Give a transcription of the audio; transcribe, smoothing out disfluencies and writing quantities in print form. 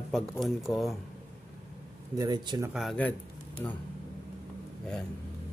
Pag on ko, diretso na kagad, no? Ayan.